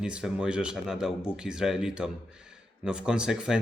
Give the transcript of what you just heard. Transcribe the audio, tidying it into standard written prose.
Mojżesza nadał Bóg Izraelitom. No w konsekwencji.